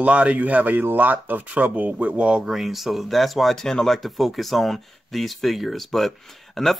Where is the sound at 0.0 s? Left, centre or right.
Right.